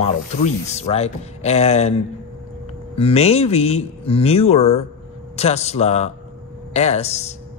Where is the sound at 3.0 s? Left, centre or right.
Centre.